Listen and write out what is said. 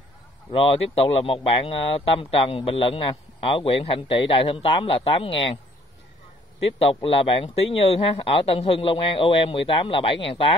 Rồi tiếp tục là một bạn Tâm Trần bình luận nè, ở huyện Thạnh Trị Đài Thơm 8 là 8.000. Tiếp tục là bạn Tí Như ha, ở Tân Hưng Long An OM 18 là 7.800.